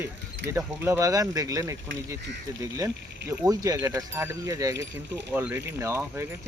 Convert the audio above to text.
যেটা হোগলা বাগান দেখলেন এক্ষুনি, যে চিত্রে দেখলেন যে ওই জায়গাটা 60 বিঘা জায়গা কিন্তু অলরেডি নেওয়া হয়ে গেছে।